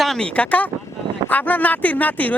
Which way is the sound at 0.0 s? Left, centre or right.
Centre.